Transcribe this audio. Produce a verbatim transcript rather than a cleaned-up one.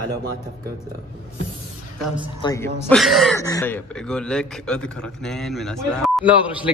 لو ما اتفقوا. طيب طيب يقول لك اذكر اثنين من أسباب. ناظر إيش.